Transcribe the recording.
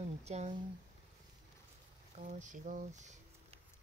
ちゃん、ゴシゴシ。